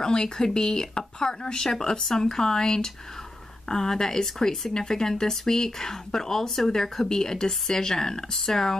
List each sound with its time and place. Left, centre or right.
0.0 s speech: centre